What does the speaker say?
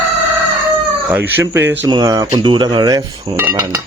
Kag syempre, sa mga Condura nga ref, huo naman.